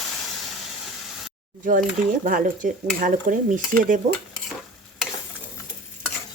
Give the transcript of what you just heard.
জল দিয়ে ভালো ভালো করে মিশিয়ে দেব।